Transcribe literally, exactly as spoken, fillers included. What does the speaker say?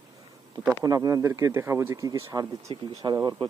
তো তখন আপনাদেরকে দেখাবো যে কী কী সার দিচ্ছি, কী কী সার ব্যবহার করছি।